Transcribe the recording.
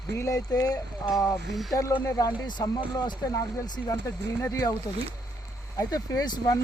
వీలైతే వింటర్లోనే రండి, సమ్మర్లో వస్తే నాకు తెలిసి ఇదంతా గ్రీనరీ అవుతుంది. అయితే ఫేజ్ 1.